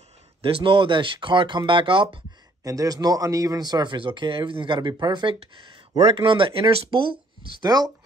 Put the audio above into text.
There's no that car come back up and there's no uneven surface, okay? Everything's got to be perfect. Working on the inner spool still.